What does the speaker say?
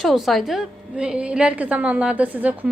Olsaydı ileriki zamanlarda size.